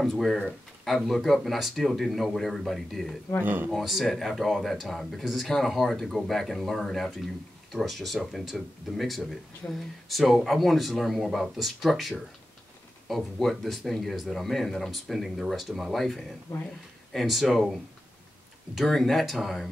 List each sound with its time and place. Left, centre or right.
0.0 s speech: centre
3.4 s speech: right
3.7 s speech: centre
18.8 s speech: centre